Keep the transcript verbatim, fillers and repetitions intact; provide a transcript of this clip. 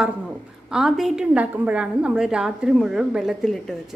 വാർന്നു പോകും. ആദ്യമായിട്ട് ഉണ്ടാക്കുമ്പോഴാണ് നമ്മൾ രാത്രി മുഴുവൻ വെള്ളത്തിലിട്ട് വെച്ചത്.